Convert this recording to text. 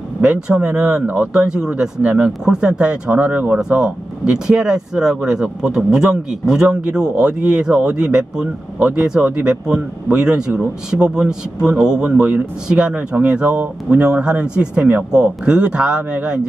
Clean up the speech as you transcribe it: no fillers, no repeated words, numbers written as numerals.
맨 처음에는 어떤 식으로 됐었냐면 콜센터에 전화를 걸어서 이제 TRS라고 그래서 보통 무전기로 어디에서 어디 몇 분, 어디에서 어디 몇 분, 뭐 이런 식으로 15분, 10분, 5분 뭐 이런 시간을 정해서 운영을 하는 시스템이었고, 그 다음에가 이제